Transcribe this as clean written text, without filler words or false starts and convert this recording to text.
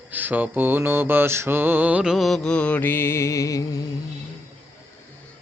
স্বপন বাসর গড়ি।